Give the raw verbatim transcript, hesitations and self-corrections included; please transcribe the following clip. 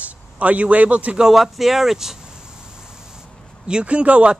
Are you able to go up there? It's you can go up.